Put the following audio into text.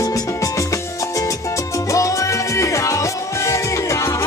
Bobería, bobería.